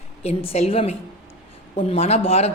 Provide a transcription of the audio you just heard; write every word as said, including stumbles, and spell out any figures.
என் செல்வமே, உன் மனபாரத்தை.